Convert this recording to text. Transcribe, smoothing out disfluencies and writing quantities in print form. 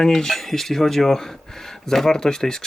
Jeśli chodzi o zawartość tej